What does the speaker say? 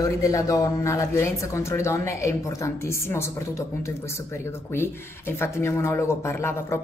Della donna, la violenza contro le donne è importantissimo, soprattutto appunto in questo periodo qui, e infatti il mio monologo parlava proprio.